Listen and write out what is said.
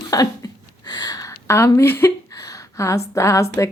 আমি হাসতে হাসতে।